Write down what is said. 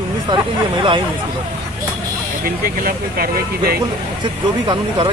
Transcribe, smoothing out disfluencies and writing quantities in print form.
19 तारीख को ये महिला आई नहीं इसके बाद। अब इनके खिलाफ कोई कार्रवाई की जाएगी? बिल्कुल उचित जो भी कानूनी कार्रवाई।